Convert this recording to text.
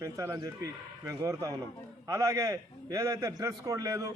పెంచాలని చెప్పి మేము కోరుతా ఉన్నాం. అలాగే ఏదైతే డ్రెస్ కోడ్ లేదు.